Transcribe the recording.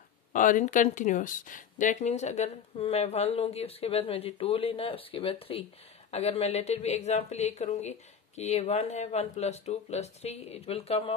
Are in continuous. That means अगर मैं 1 लूँगी, उसके बाद मुझे 2 लेना है, उसके बाद 3। अगर मैं लेटर भी एग्जाम्पल ये करूँगी कि ये 1 है, 1 plus 2 plus 3, it will come.